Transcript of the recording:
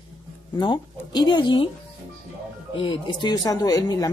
¿no? Y de allí estoy usando la